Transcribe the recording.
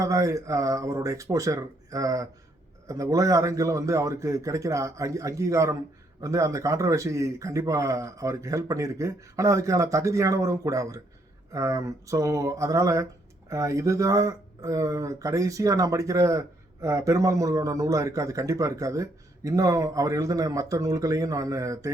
தான் அவரோட எக்ஸ்போஷர், அந்த உலக அரங்கில் வந்து அவருக்கு கிடைக்கிற அங்கீகாரம் வந்து அந்த கான்ட்ரவர்சி கண்டிப்பாக அவருக்கு ஹெல்ப் பண்ணியிருக்கு. ஆனால் அதுக்கான தகுதியானவரும் கூட அவர். ஸோ அதனால் இதுதான் கடைசியாக நான் படிக்கிற பெருமாள் முருகனோட நூலாக இருக்காது, கண்டிப்பாக இருக்காது. இன்னும் அவர் எழுதின மற்ற நூல்களையும் நான்.